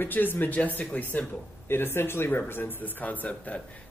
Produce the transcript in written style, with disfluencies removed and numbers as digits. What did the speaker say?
Which is majestically simple. It essentially represents this concept that